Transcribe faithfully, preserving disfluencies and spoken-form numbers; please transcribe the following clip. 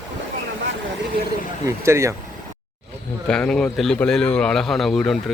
ம் சரியா. பாருங்க, தெல்லிப்பளையில் ஒரு அழகான வீடு ஒன்று.